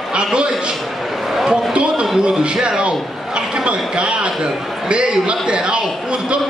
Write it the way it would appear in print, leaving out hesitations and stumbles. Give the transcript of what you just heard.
À noite, com todo mundo, geral, arquibancada, meio, lateral, fundo, todo